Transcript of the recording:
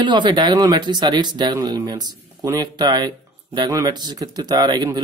Value of a diagonal matrix are its diagonal elements. কোন একটা diagonal ম্যাট্রিক্সের ক্ষেত্রে তার আইগেন ভ্যালু।